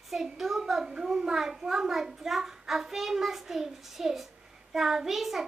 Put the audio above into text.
Sidhu, Babru, Malpua, Madra are famous states. Ravi,